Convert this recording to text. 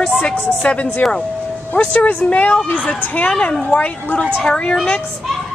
4670. Worcester is male. He's a tan and white little terrier mix.